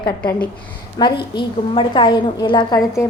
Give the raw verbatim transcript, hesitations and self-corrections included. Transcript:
కట్టండి. మరి ఈ గుమ్మడికాయను ఎలా కడితే?